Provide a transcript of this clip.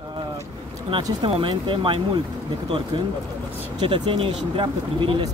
În aceste momente, mai mult decât oricând, cetățenii își îndreaptă privirile.